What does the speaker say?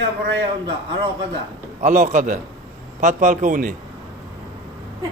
Rayonda, aloqada. Aloqada. Подполковник.